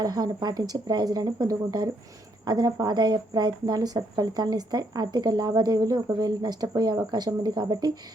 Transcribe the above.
సలహాను పాటించి ప్రయోజనాన్ని పొందుకుంటారు. అదనపు ఆదాయ ప్రయత్నాలు సత్ఫలితాలను ఇస్తాయి. ఆర్థిక లావాదేవీలు ఒకవేళ నష్టపోయే అవకాశం ఉంది కాబట్టి.